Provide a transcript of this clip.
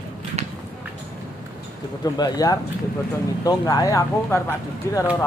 Dibodoh bayar, dibodoh ngitung kae aku karo Pak Didi karo.